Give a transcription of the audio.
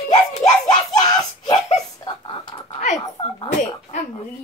Yes, yes, yes, yes, yes! I quit. I'm leaving.